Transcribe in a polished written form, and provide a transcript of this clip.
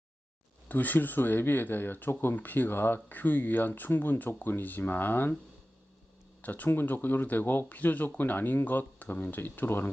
두 실수 AB에 대하여 조건 P가 Q에 의한 충분 조건이지만, 자, 충분 조건 이렇게 되고 필요 조건이 아닌 것 그러면 이제 이쪽으로 가는.